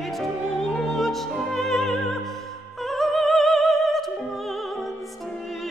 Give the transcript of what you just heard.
To cheer at once.